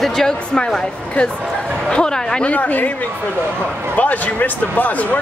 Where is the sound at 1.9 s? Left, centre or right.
Centre.